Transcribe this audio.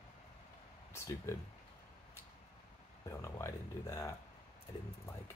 Stupid. I don't know why I didn't do that. I didn't like.